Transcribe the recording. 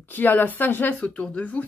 Qui a la sagesse autour de vous.